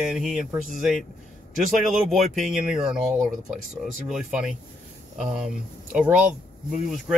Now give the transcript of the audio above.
And he impersonates just like a little boy peeing in a urinal all over the place. So it was really funny. Overall, the movie was great.